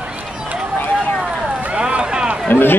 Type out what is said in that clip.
And the